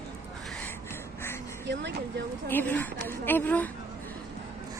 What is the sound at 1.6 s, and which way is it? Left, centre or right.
Speech, right.